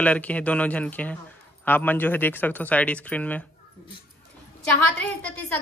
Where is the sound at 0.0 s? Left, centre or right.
Centre.